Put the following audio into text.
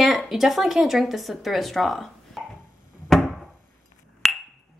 You definitely can't drink this through a straw.